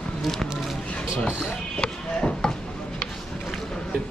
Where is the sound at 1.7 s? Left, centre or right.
Centre.